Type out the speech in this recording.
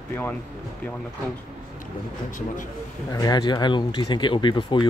behind the call. Thanks so much. Harry, how long do you think it will be before you